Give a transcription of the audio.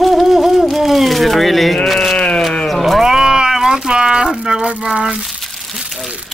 Is it really? Oh, I want one! I want one!